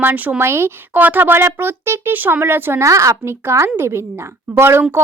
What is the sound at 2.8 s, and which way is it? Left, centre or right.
Speech, right.